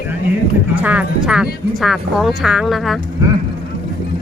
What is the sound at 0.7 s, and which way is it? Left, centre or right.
Speech, centre.